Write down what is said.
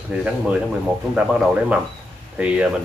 Thì tháng 10, tháng 11 chúng ta bắt đầu lấy mầm. Thì mình.